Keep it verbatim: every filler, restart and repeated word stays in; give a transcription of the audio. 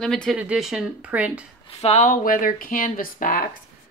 Limited edition print, foul weather canvas backs.